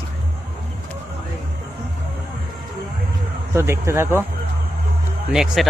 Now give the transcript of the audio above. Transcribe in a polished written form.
তো দেখতে থাকো নেক্সট সেট।